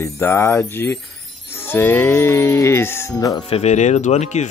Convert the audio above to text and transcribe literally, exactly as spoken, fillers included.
Idade seis de fevereiro do ano que